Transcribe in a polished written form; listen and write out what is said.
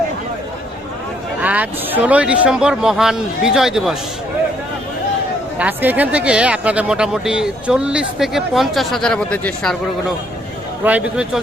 আজ 16ই ডিসেম্বর মহান বিজয় দিবস। আজকে এখান থেকে আপনাদের মোটামুটি 40 থেকে 50 হাজারের মধ্যে যে সারগরুগুলো ক্রয় বিক্রয় চলছে।